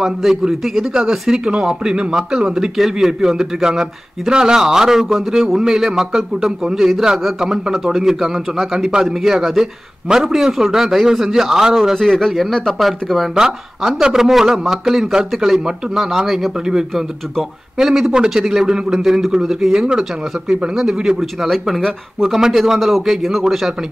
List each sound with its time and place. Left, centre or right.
0.0 s a man's voice: centre
17.7 s speech: centre
21.2 s a man's voice: centre